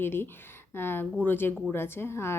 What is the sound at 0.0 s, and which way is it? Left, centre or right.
A woman's voice, left.